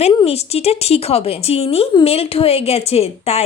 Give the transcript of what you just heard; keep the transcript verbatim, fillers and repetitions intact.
মিষ্টিটা ঠিক হবে। চিনি মেল্ট হয়ে গেছে, তাই।